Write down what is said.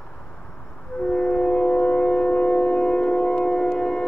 (no speech)